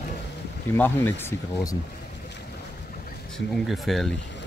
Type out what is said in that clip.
Die machen nichts, die Großen. Die sind ungefährlich.